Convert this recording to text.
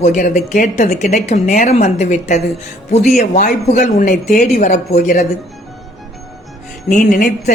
போகிறது. கேட்டது கிடைக்கும் நேரம் வந்துவிட்டது. புதிய வாய்ப்புகள் உன்னை தேடி வரப்போகிறது. நீ நினைத்த